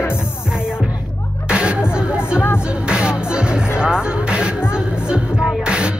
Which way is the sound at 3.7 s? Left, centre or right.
Centre.